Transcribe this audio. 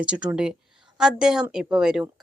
വിളിച്ചിട്ടുണ്ട്. അദ്ദേഹം ഇപ്പൊ വരും.